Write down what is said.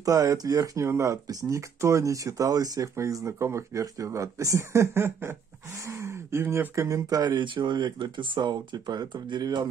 Читает верхнюю надпись. Никто не читал из всех моих знакомых верхнюю надпись. И мне в комментарии человек написал, типа, это в деревянном.